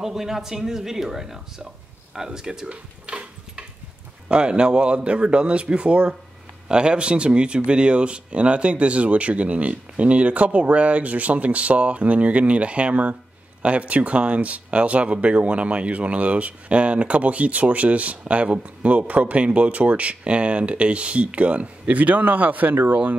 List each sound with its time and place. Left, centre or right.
0.0 s speech: centre
2.7 s a sound: right
4.3 s a man's voice: right